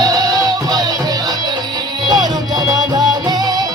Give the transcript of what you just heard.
दारूच्या नादाने.